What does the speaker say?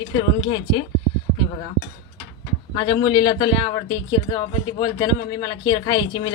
फिरवून घ्यायचे. हे बघा, माझ्या मुलीला तर लय आवडते खीर. जेव्हा पण ती बोलते ना, मम्मी मला खीर खायची, मी.